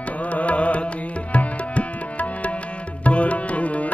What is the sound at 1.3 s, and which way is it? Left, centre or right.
Music, left.